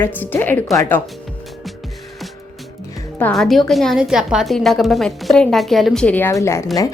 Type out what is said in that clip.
കുഴച്ചിട്ട് എടുക്കുക കേട്ടോ. അപ്പോൾ ആദ്യമൊക്കെ ഞാൻ ചപ്പാത്തി ഉണ്ടാക്കുമ്പം എത്ര ഉണ്ടാക്കിയാലും ശരിയാവില്ലായിരുന്നേ.